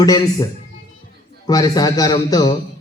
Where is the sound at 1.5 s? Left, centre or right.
Centre.